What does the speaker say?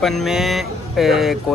अपन में।